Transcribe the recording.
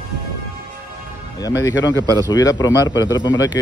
Ya me dijeron que para subir a Promart, para entrar a Promart hay que